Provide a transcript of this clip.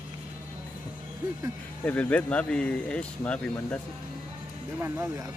في البيت ما في عيش، ما في منداسي. ده منداسي.